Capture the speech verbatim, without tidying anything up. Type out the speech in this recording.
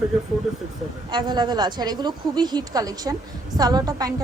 থেকে forty six হবে। Available আছে। আর এগুলো খুবই হিট কালেকশন। সালোয়ারটা প্যান্ট।